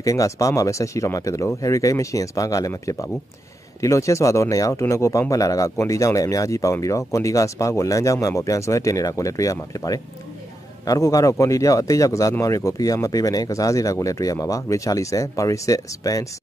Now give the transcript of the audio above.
ကိန်းကစပါးမှာပဲဆက်ရှိတော့မှာဖြစ်တယ်လို့ Harry Kane မရှိရင်စပါးကလည်းမဖြစ်ပါဘူး။ဒီလိုချစ်စွာသောနှစ်ယောက်တူနကိုပေါင်းဖက်လာတာကကွန်တီကြောင့်လည်းအများကြီးပါဝင်ပြီးတော့ကွန်တီကစပါးကိုလမ်းကြောင်းမှန်ပေါ်ပြန်ဆွဲတင်နေတာကိုလည်းတွေ့ရမှာဖြစ်ပါတယ်။နောက်တစ်ခုကတော့ကွန်တီတယောက်အသေးရောက်ကစားသမားတွေကိုဖိအားမပေးဘဲနဲ့ကစားစေတာကိုလည်းတွေ့ရမှာပါ။ Richarlison, Perisic, Spence။